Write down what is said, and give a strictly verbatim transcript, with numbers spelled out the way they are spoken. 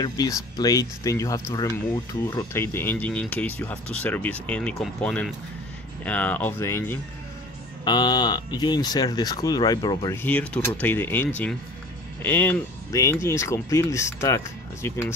Service plate, then you have to remove to rotate the engine in case you have to service any component uh, of the engine. Uh, you insert the screwdriver over here to rotate the engine, and the engine is completely stuck, as you can